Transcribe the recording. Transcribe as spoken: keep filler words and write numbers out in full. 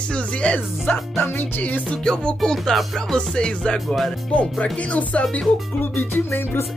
E é exatamente isso que eu vou contar pra vocês agora. Bom, pra quem não sabe, o clube de membros.